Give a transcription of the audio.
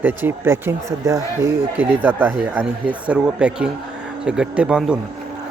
त्याची पॅकिंग सध्या हे केली जात आहे आणि हे सर्व पॅकिंग हे गट्टे बांधून.